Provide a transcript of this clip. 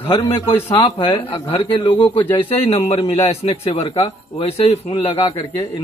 घर में कोई सांप है और घर के लोगों को जैसे ही नंबर मिला स्नेक सेवर का, वैसे ही फोन लगा करके।